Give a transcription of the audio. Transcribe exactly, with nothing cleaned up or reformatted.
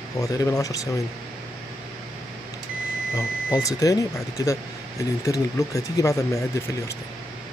هو تقريبا عشر ثواني اهو، pulse تاني، بعد كده ال internal block هتيجي بعد ما يعد failure تاني.